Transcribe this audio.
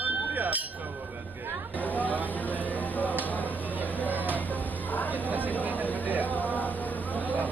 Iya.